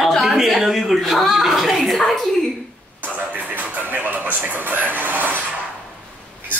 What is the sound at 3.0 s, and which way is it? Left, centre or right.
Television, right.